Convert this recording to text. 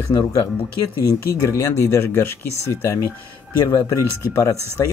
На руках букеты, венки, гирлянды и даже горшки с цветами. Первый апрельский парад состоялся.